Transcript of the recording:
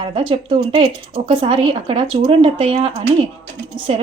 చెప్తూ ఉంటే ఒకసారి అక్కడ చూడండి అత్తయ్య అని.